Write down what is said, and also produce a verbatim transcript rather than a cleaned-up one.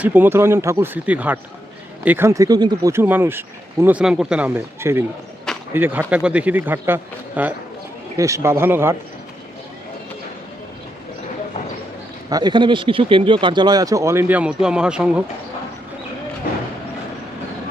শ্রী প্রমথরঞ্জন ঠাকুর স্মৃতি ঘাট, এখান থেকেও কিন্তু প্রচুর মানুষ পুণ্য স্নান করতে নামবে সেই দিন। এই যে ঘাটটা একবার দেখিয়ে দিই, ঘাটটা বেশ বাঁধানো ঘাট। এখানে বেশ কিছু কেন্দ্রীয় কার্যালয় আছে, অল ইন্ডিয়া মতুয়া মহাসংঘ।